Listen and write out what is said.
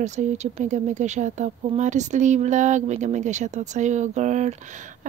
Sa YouTube, mega mega shoutout po. Maris Lee Vlog, mega mega shoutout sa'yo, girl.